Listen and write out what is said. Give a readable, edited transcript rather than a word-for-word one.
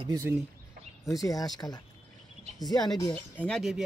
Ebi nso ni, wei nso yɛ ash colour. Zia no deɛ, ɛnyɛ adeɛ bi.